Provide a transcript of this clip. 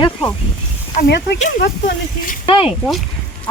મેથો, આ મેથો કેમ વધતો નથી? નહીં.